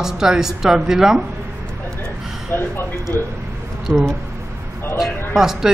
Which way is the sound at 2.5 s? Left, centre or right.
Left.